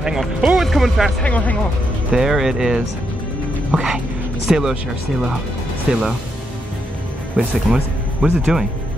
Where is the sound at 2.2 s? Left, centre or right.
Centre.